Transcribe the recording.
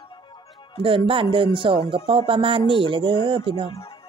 ເດີ່ນບ້ານເດີ່ນຊ່ອງກໍພໍປະມານນີ້ແຫຼະເດີພີ່ນ້ອງ.